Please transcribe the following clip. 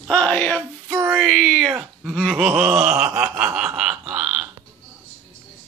I am free!